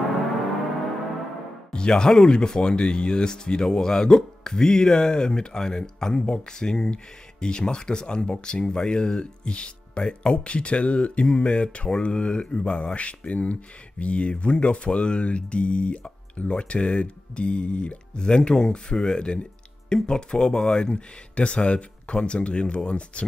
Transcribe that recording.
Ja, hallo liebe Freunde, hier ist wieder Uraguck, wieder mit einem Unboxing. Ich mache das Unboxing, weil ich bei Oukitel immer toll überrascht bin, wie wundervoll die Leute die Sendung für den Import vorbereiten. Deshalb konzentrieren wir uns